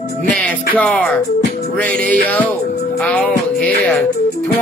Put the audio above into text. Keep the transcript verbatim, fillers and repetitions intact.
NASCAR Radio. Oh, yeah.